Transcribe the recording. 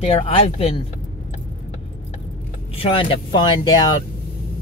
There, I've been trying to find out.